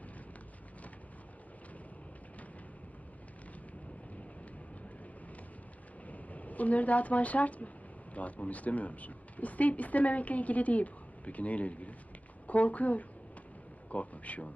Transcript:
Bunları dağıtman şart mı? Dağıtmamı istemiyor musun? İsteyip istememekle ilgili değil bu. Peki neyle ilgili? Korkuyorum. Korkma, bir şey olmaz.